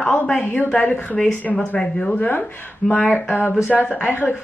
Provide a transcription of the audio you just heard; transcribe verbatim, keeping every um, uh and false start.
Allebei heel duidelijk geweest in wat wij wilden. Maar uh, we zaten eigenlijk